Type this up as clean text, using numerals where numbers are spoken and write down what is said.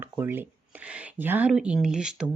ಮಾಡಿಕೊಳ್ಳಿ. ಯಾರು ಇಂಗ್ಲೀಷ್ ತುಂಬ.